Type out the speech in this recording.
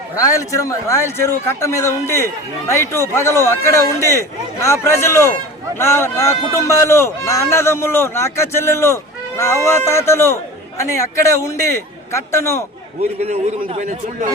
రాయల చెరువు కట్ట మీద ఉండి నైటు పగలు అక్కడే ఉండి నా ప్రజలు, నా కుటుంబాలు, నా అన్నదమ్ములు, నా అక్క చెల్లెళ్ళు, నా అవ్వ తాతలు అని అక్కడే ఉండి కట్టను. ఊరి ముందు.